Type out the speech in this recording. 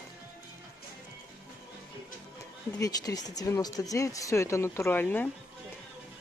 2499. Все это натуральное.